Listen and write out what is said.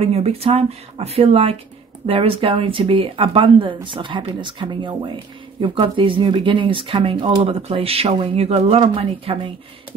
You big time. I feel like there is going to be abundance of happiness coming your way. You've got these new beginnings coming all over the place, showing. You've got a lot of money coming.